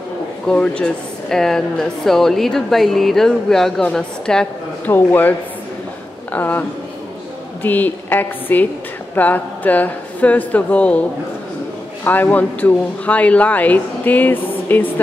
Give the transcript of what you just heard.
Gorgeous. And so little by little we are gonna step towards the exit, but first of all I want to highlight this.